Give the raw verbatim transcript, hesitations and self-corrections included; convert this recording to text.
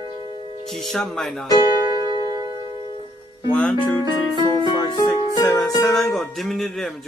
G sharp minor. One, two, three, four, five, six, seven. Seven ကို diminished တဲ့မ